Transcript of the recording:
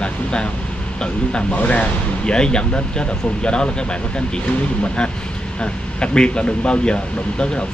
Là chúng ta tự chúng ta mở ra thì dễ dẫn đến chết đầu phun. Do đó là các bạn và các anh chị chú ý giùm mình ha. Đặc biệt là đừng bao giờ đụng tới cái đầu.